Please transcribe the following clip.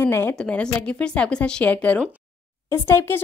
नए, तो मैंने सोचा कि फिर से आपके साथ शेयर करूँ। इस टाइप के।